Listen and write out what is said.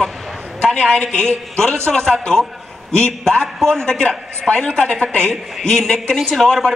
కానీ ఆయనకి దురదృష్టవశాత్తు ఈ బ్యాక్ బోన్ దగ్గర spinal cord effect అయ్యి ఈ నెక్ నుంచి లోవర్ బాడీ.